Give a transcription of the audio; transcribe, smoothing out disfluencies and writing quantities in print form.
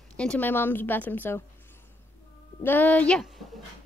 Into my mom's bathroom, so yeah.